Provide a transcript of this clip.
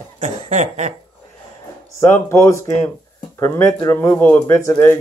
Some poskim permit the removal of bits of egg